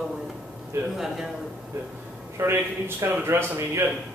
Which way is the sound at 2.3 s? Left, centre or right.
Right.